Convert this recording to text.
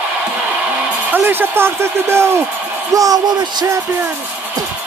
Alicia Fox is the new Raw Women's Champion.